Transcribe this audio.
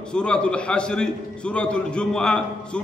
Suratul Hashri, Suratul Jumua.